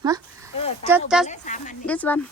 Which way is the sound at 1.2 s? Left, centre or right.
Left.